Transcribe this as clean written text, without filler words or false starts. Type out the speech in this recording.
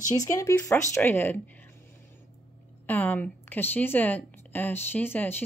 She's going to be frustrated because she's